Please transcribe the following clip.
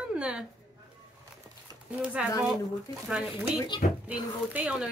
Nous avons les nouveautés. Oui, les nouveautés. On a